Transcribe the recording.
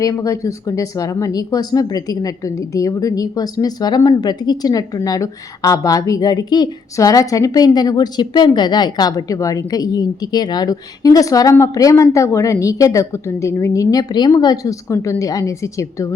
ప్రేమగా చూసుకుంటే స్వరమ్మ నీకోసమే బ్రతికినట్టుంది. దేవుడు నీకోసమే స్వరమ్మను బ్రతికిచ్చినట్టున్నాడు. ఆ బాబీగాడికి స్వర చనిపోయిందని కూడా చెప్పాం కదా, కాబట్టి వాడు ఇంకా ఈ ఇంటికే రాడు. ఇంకా స్వరమ్మ ప్రేమంతా కూడా నీకే దక్కుతుంది, నువ్వు నిన్నే ప్రేమగా చూసుకుంటుంది అనేసి చెప్తూ.